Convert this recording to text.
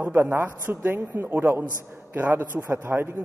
Darüber nachzudenken oder uns geradezu verteidigen.